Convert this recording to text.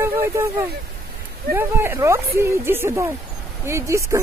Давай, давай. Давай, Рокси, иди сюда. Иди скорее.